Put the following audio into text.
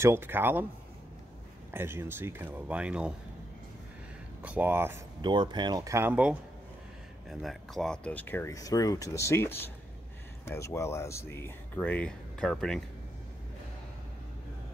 Tilt column. As you can see, kind of a vinyl cloth door panel combo, and that cloth does carry through to the seats as well as the gray carpeting.